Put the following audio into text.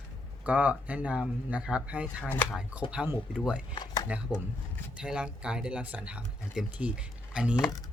ก็แนะนำนะครับให้ทานอาหารครบ5หมู่ไปด้วยนะครับผมให้ร่างกายได้รับสารอาหารอย่างเต็มที่ อันนี้